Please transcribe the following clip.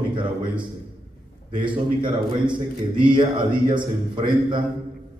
Nicaragüenses, de esos nicaragüenses que día a día se enfrentan.